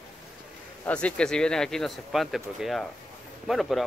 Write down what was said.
Así que si vienen aquí no se espanten porque ya... Bueno, pero